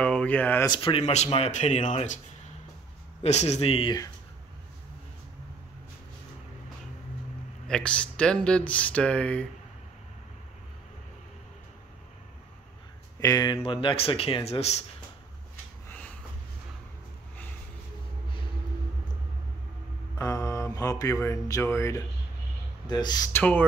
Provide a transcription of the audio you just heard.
So yeah, that's pretty much my opinion on it. This is the extended stay in Lenexa, Kansas. Hope you enjoyed this tour.